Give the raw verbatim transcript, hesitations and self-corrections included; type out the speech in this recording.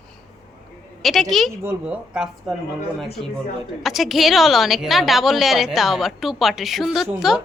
এটা কি? কি বলবো, কাফতান বলবো না কি বলবো এটা? আচ্ছা, ঘেরওয়ালা অনেক না, ডাবল লেয়ারের, তাও আবার টু পার্টের, সুন্দর তো।